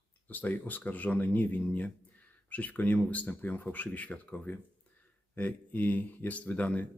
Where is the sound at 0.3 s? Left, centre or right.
Left.